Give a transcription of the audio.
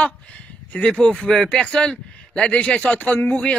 C'est des pauvres personnes. Là, déjà, ils sont en train de mourir.